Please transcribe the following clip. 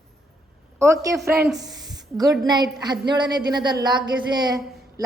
Okay friends, good night. 17ನೇ ದಿನದ ಲಾಗ್ಗೆ.